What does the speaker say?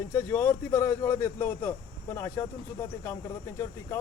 त्यांच्या जीवावरती बऱ्याच वेळा बेतलं होतं, पण अशातून सुद्धा ते काम करतात. त्यांच्यावर टीका.